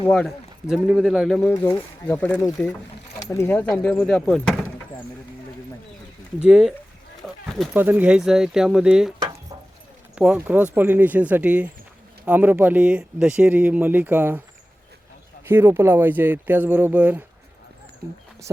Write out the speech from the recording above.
वाढ जमिनीमध्ये लागल्यामुळे झपाट्याने होते. आणि ह्याच आंब्यामध्ये आपण जे उत्पादन घ्यायचं आहे त्यामध्ये क्रॉस पॉलिनेशनसाठी आम्रपाली, दशेरी, मलिका ही रोपं लावायची आहेत. त्याचबरोबर.